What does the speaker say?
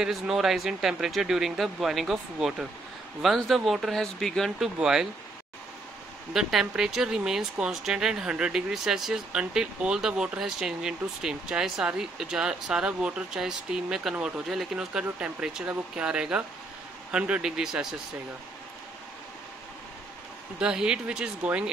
There is no rise in temperature during the boiling of water. Once the water has begun to boil, the temperature remains constant at 100 degree Celsius until all the water has changed into steam. चाहे सारा water चाहे steam में convert हो जाए, लेकिन उसका जो temperature है वो क्या रहेगा, 100 डिग्री सेल्सियस रहेगा। The heat which is going